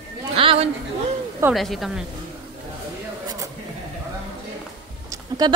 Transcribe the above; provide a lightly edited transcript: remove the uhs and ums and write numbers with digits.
Ah, bueno. Pobrecito, man. ¿Qué?